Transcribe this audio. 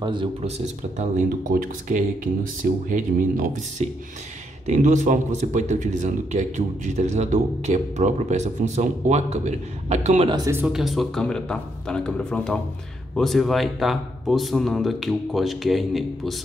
Fazer o processo para estar lendo códigos QR aqui no seu Redmi 9C. Tem duas formas que você pode estar utilizando, que é aqui o digitalizador, que é próprio para essa função, ou a câmera. A câmera, acessou que a sua câmera tá na câmera frontal. Você vai estar posicionando aqui o código QR, né?